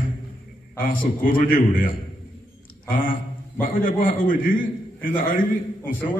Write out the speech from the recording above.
Ha socorro ojeruréva. Ha mba'e ojapo ha'e oguejy henda árigui osẽ.